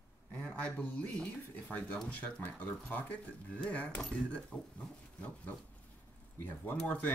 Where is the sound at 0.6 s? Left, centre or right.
Centre.